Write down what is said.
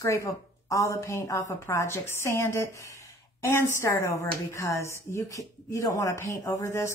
Scrape up all the paint off a project, sand it, and start over, because you don't want to paint over this.